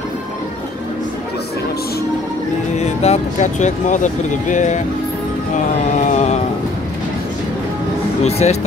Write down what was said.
И да, така човек може да придобие усещане.